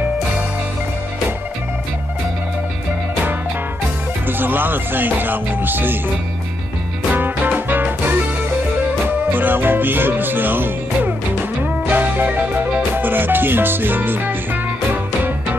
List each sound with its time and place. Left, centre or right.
4.3 s music: right
7.1 s music: right